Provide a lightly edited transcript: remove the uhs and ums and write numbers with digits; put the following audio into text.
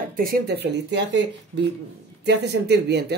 Te sientes feliz, te hace sentir bien, te